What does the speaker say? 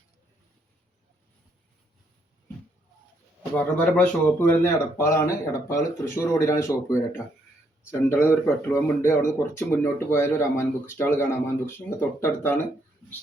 അപ്പോൾ പറഞ്ഞ പോലെ നമ്മളെ ഷോപ്പ് വരുന്ന എടപ്പാളാണ്. എടപ്പാൾ തൃശ്ശൂർ റോഡിലാണ് ഷോപ്പ് വരുന്നത് കേട്ടോ. സെൻട്രലിൽ ഒരു പെട്രോൾ പമ്പ് ഉണ്ട്. അവിടെ കുറച്ച് മുന്നോട്ട് പോയാൽ ഒരു അമാൻ ബുക്ക് സ്റ്റാൾ കാണാം. അമാൻ ബുക്ക് സ്റ്റാൾ തൊട്ടടുത്താണ്.